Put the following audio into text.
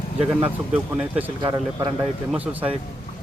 जगन्नाथ सुखदेव खुने, तहसील कार्यालय परांडा येथे महसूल सहाय्यक.